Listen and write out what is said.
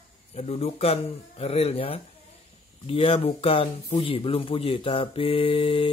Kedudukan relnya dia bukan Fuji, belum Fuji, tapi